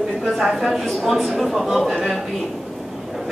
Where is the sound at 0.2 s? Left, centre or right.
Centre.